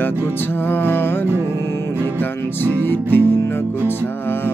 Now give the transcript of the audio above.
Ko chanu ni kanchi tin ko cha.